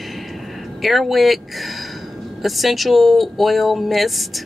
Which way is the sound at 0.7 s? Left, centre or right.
Centre.